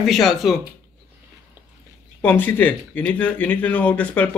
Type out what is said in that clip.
Vishal, so Pommecythere. You need to know how to spell.